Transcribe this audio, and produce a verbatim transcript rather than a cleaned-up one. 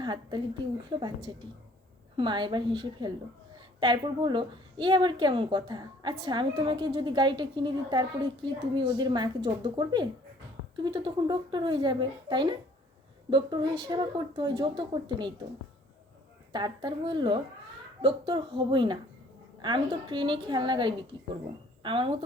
হাততালি দিয়ে উঠল বাচ্চাটি। মা এবার হেসে ফেললো। তারপর বলল, এ আবার কেমন কথা? আচ্ছা, আমি তোমাকে যদি গাড়িটা কিনে দিই, তারপরে কি তুমি ওদের মাকে জব্দ করবে? তুমি তো তখন ডক্টর হয়ে যাবে, তাই না? ডক্টর হয়ে সেবা করতে হয়, জব্দ করতে নেই তো। তার তার বলল, ডক্টর হবই না, আমি তো ট্রেনে খেলনা গাড়ি বিক্রি করব। আমার মতো।